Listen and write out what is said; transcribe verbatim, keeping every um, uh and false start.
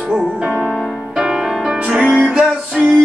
Dream that sea.